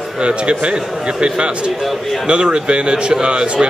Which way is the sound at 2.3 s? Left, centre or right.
Right.